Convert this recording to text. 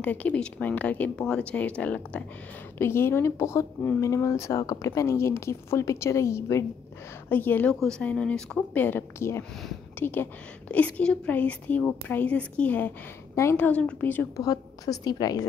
करके बीच कंबाइन करके बहुत अच्छा हेयर स्टाइल लगता है। तो ये इन्होंने बहुत मिनिमल सा कपड़े पहने, ये इनकी फुल पिक्चर है विद येलो खोसा इन्होंने इसको पेयर अप किया है, ठीक है। तो इसकी जो प्राइस थी वो प्राइस इसकी है 9000 रुपीज़, जो बहुत सस्ती प्राइस है।